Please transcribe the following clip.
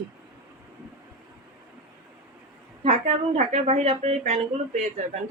ঢাকা এবং ঢাকার বাইরে আপনারা এই প্যান্টগুলো পেয়ে যাবেন।